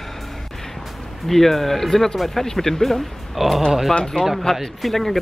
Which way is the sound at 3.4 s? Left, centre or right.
Centre.